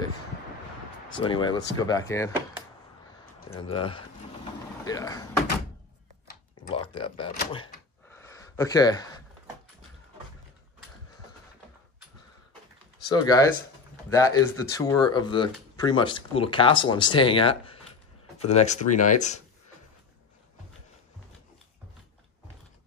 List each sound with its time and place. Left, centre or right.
1.2 s speech: centre
3.4 s speech: centre
6.7 s speech: centre
13.1 s speech: centre